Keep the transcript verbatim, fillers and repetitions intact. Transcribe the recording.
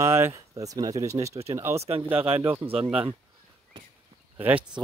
Dass wir natürlich nicht durch den Ausgang wieder rein dürfen, sondern rechts.